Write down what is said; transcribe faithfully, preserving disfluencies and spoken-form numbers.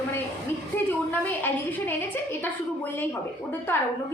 মানে মিথ্যে যে ওর নামে অ্যালিগেশন এনেছে, এটা শুধু বললেই হবে। ওদের তো আর অন্য।